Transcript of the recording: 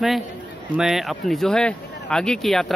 में मैं अपनी जो है आगे की यात्रा।